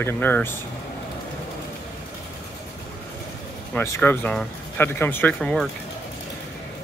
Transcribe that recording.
Like a nurse. My scrubs on. Had to come straight from work.